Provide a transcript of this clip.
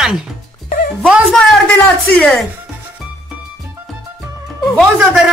Von z mojej ordynacije! Von z.